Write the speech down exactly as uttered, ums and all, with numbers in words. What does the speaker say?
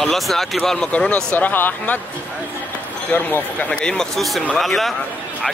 خلصنا اكل بقى المكرونه. الصراحة أحمد اختيار موفق، إحنا جايين مخصوص المحلة.